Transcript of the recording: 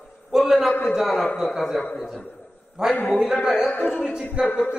বললেন আপনি যান, আপনার কাজে আপনি যান। ভাই, মহিলাটা এত জোরে চিৎকার করতে।